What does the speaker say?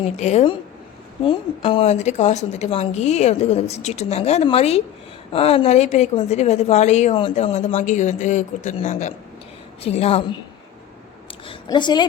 அவங்க வந்துட்டு காசு வந்துட்டு வாங்கி வந்து செஞ்சிட்டு இருந்தாங்க. அந்த மாதிரி நிறைய பேருக்கு வந்துட்டு வேலையும் வந்து அவங்க வந்து வாங்கி வந்து கொடுத்துருந்தாங்க, சரிங்களா? ஆனால் சில.